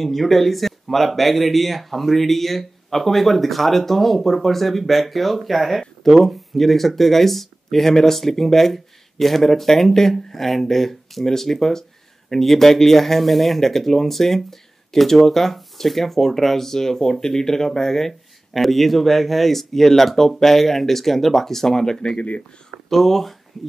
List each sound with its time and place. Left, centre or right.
0.0 s speech: centre
18.5 s speech: centre
22.0 s speech: left
22.8 s speech: centre